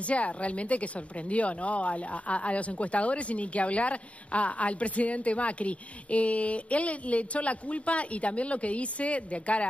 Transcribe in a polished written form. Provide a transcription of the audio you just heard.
Realmente que sorprendió, ¿no?, a los encuestadores y ni que hablar al presidente Macri. Él le echó la culpa y también lo que dice de cara